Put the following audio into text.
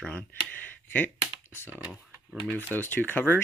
Okay, so remove those two covers.